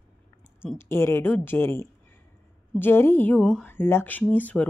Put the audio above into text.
2. ಜರಿ. ಜರಿಯು ಲಕ್ಷ್ಮೀ ಸ್ವರೂಪ.